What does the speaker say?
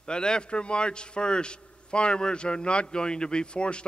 That after March 1st, farmers are not going to be forced.